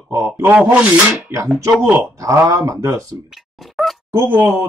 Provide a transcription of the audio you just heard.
요 홈이 양쪽으로 다 만들었습니다. 그리고.